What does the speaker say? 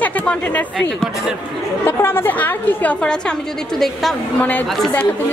একটা container free. তারপর আমাদের আর কি কি অফার আছে আমি যদি একটু দেখতাম, মানে একটু দেখাতে।